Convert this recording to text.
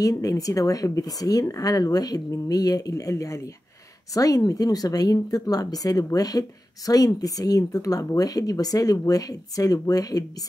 لأن سيتا واحد ب90 على الواحد من 100 اللي قال لي عليها. sine 270 تطلع بسالب واحد، sine 90 تطلع بواحد، يبقى سالب واحد سالب واحد.